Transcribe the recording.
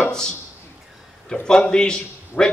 To fund these